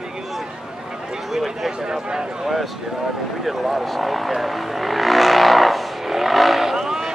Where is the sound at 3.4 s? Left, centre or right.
Centre.